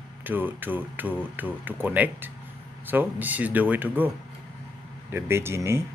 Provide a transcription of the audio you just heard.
to connect. So this is the way to go. The Bedini